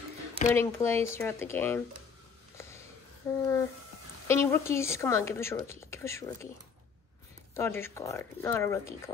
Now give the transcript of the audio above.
Learning plays throughout the game. Any rookies? Come on, give us a rookie. Give us a rookie. Dodgers card. Not a rookie card.